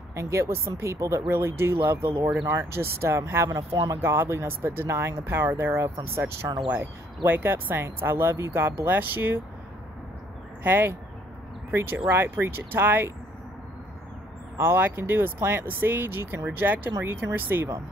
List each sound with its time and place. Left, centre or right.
0.1 s speech: right
1.3 s speech: right
3.5 s speech: right
4.0 s speech: right
10.6 s speech: right
14.6 s speech: right